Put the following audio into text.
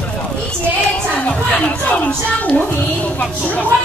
一切斩断众生无明，时光。